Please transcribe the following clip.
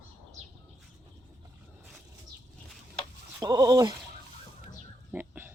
โอ้ย เนี่ย